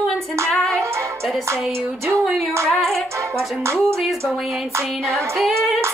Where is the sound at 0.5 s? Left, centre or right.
Centre.